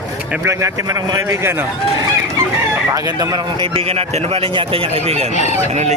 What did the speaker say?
May vlog natin manok mga kaibigan, no? Napakaganda manok ng kaibigan natin. Ano ba linyata niya, kaibigan? Ano?